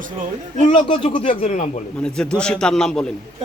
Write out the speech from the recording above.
উল্লেখযোগ্য দু একজনের নাম বলেন। মানে যে দোষী তার নাম বলেন।